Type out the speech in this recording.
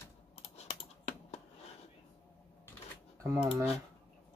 Come on, man.